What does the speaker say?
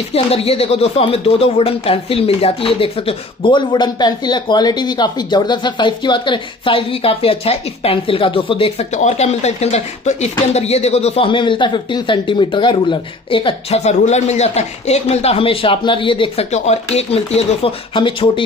इसके अंदर ये देखो दोस्तों हमें दो दो वुडन पेंसिल मिल जाती है, ये देख सकते हो गोल वुडन पेंसिल है, क्वालिटी भी काफी जबरदस्त है। साइज की बात करें साइज भी काफी अच्छा है इस पेंसिल का दोस्तों, देख सकते हो। और क्या मिलता है इसके अंदर, तो इसके अंदर ये देखो दोस्तों हमें मिलता है 15 सेंटीमीटर का रूलर, एक अच्छा सा रूलर मिल जाता है। एक मिलता है हमें शार्पनर, ये देख सकते हो। और एक मिलती है दोस्तों हमें छोटी